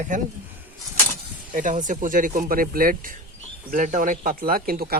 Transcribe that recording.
দেখেন, এটা হচ্ছে পূজারি কোম্পানির ব্লেড। ব্লেডটা অনেক পাতলা, কিন্তু।